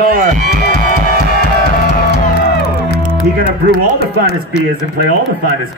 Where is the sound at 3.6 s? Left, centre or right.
Left.